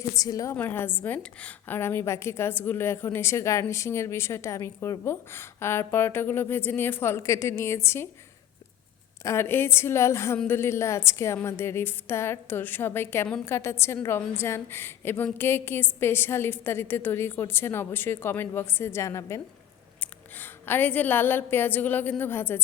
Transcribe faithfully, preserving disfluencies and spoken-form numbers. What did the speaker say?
রেখেছিল আমার হাজব্যান্ড, আর আমি বাকি কাজগুলো এখন এসে গার্নিশিংয়ের বিষয়টা আমি করব। আর পরোটাগুলো ভেজে নিয়ে ফল কেটে নিয়েছি। আর এই ছিল আলহামদুলিল্লাহ আজকে আমাদের ইফতার। তো সবাই কেমন কাটাচ্ছেন রমজান এবং কে কী স্পেশাল ইফতারিতে তৈরি করছেন অবশ্যই কমেন্ট বক্সে জানাবেন। আর এই যে লাল লাল পেঁয়াজগুলো কিন্তু ভাজা।